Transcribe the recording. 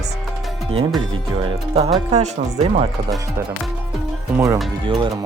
Yeni bir videoyla daha karşınızdayım arkadaşlarım. Umarım videolarım